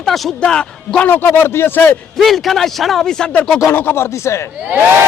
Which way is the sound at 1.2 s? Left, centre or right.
Left.